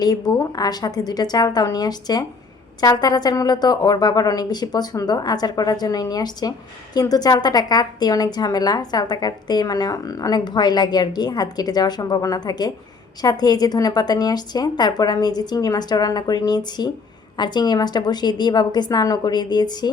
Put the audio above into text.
লেবু আর সাথে দুইটা চালতাও নিয়ে আসছে। চালতার আচার মূলত ওর বাবার অনেক বেশি পছন্দ, আচার করার জন্যই নিয়ে আসছে। কিন্তু চালতাটা কাটতে অনেক ঝামেলা, চালতা কাটতে মানে অনেক ভয় লাগে আর কি, হাত কেটে যাওয়ার সম্ভাবনা থাকে। সাথে এই যে ধনেপাতা নিয়ে আসছে। তারপর আমি এই যে চিংড়ি মাছটাও রান্না করে নিয়েছি। আর চিংড়ি মাছটা বসিয়ে দিয়ে বাবুকে স্নানও করিয়ে দিয়েছি।